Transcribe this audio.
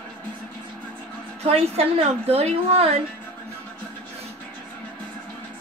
27 of 31.